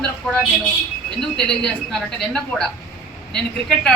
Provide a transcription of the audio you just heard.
అందరికి కూడా నేను ఎందుకు తెలియజేస్తున్నానంటే, నిన్న కూడా నేను క్రికెట్.